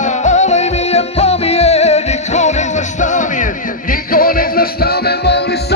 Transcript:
Alej mi je pa mi je, niko ne zna šta mi je, niko ne zna šta me voli.